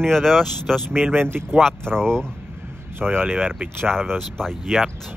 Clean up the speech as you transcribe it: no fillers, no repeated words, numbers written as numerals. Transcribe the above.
Junio 2, 2024. Soy Oliver Pichardo Espaillat.